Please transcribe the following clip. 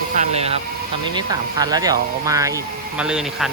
ทุกคันเลยนะครับ ตอนนี้มี3คันแล้วเดี๋ยวมาอีกมาลืนอีกคัน